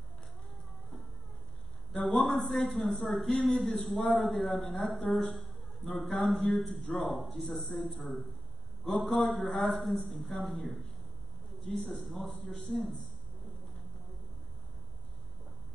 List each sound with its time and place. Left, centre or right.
1.9 s a man's voice: centre
8.9 s a man's voice: centre
11.9 s a man's voice: centre